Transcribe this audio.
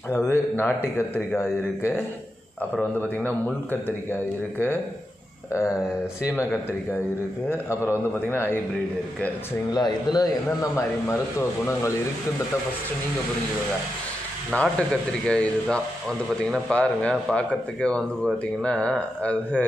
அதாவது நாட்டி கத்திரிக்காய் இருக்குது, அப்புறம் வந்து பார்த்திங்கன்னா முள் கத்திரிக்காய் இருக்குது, சீமை கத்திரிக்காய் இருக்குது, அப்புறம் வந்து பார்த்திங்கன்னா ஹைப்ரிட் இருக்குது. சரிங்களா? இதில் என்னென்ன மாதிரி மருத்துவ குணங்கள் இருக்குன்றத ஃபஸ்ட்டு நீங்கள் புரிஞ்சுக்கோங்க. நாட்டு கத்திரிக்காய் இதுதான் வந்து பார்த்திங்கன்னா பாருங்கள், பார்க்கறதுக்கே வந்து பார்த்திங்கன்னா அது.